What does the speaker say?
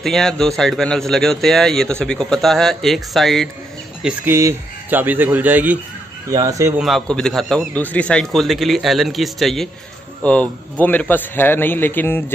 हैं, दो side panels लगे होते हैं, ये तो सभी को पता है। एक साइड इसकी चाबी से खुल जाएगी यहाँ से, वो मैं आपको भी दिखाता हूँ। दूसरी साइड खोलने के लिए एलन कीज चाहिए, वो मेरे पास है नहीं, लेकिन।